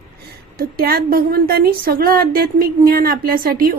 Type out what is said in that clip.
तर त्यात भगवंतांनी सगळं आध्यात्मिक ज्ञान आपल्यासाठी.